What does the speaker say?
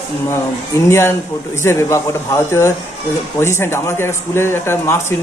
Indian হিসেবে বা গোটা ভারতীয় পজিশনটা আমরা কি একটা স্কুলের একটা মার্কশিট।